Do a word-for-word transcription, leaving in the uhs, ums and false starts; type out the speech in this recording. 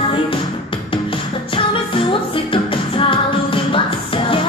난 참을 수 없을 것 같아. Losing myself.